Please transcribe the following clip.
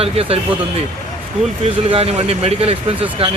సరిపోతుంది. స్కూల్ ఫీజులు కానివ్వండి, మెడికల్ ఎక్స్పెన్సెస్ కానివ్వండి.